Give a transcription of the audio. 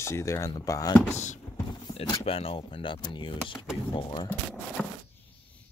See there on the box, it's been opened up and used before.